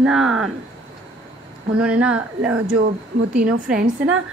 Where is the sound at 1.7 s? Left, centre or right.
Centre.